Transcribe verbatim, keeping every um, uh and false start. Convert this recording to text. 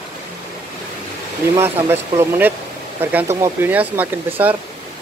lima sampai sepuluh menit, tergantung mobilnya, semakin besar.